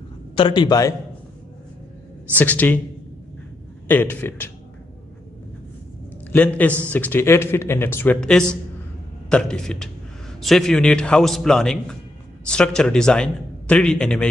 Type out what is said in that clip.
30 by 68 feet. Length is 68 feet and its width is 30 feet. So if you need house planning, structure design, 3D animation,